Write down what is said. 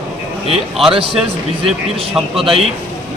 এই আরএসএস বিজেপির সাম্প্রদায়িক।